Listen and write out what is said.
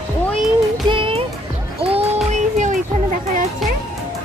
ওই যে ওইখানে দেখা যাচ্ছে।